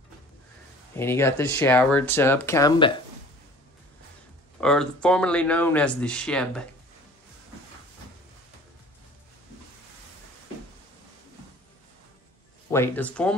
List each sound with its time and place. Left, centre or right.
0.9 s speech: centre
4.6 s speech: centre
12.7 s speech: centre